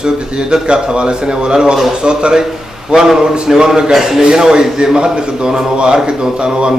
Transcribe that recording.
Soo bixiyey dadkaa tabaalaysan ee walaalahooda wax soo taray, waanuna u dhisnay, waanuna gaarsiinay. Iyana way dee mahadniqi doonaan oo waa arki doontaan oo waanu.